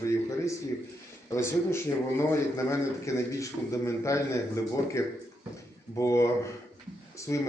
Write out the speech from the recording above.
Євхаристію, але сьогоднішнє воно, як на мене, таке найбільш фундаментальне, глибоке, бо своїми